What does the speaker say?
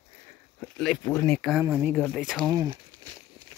यसलाई पुर्ने काम हामी गर्दैछौँ।